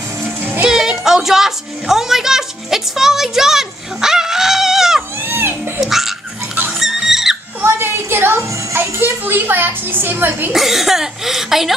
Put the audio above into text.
Oh, Josh! Oh my gosh! It's falling, John! Ah! Come on, Daddy, get up. I can't believe I actually saved my bingo. I know.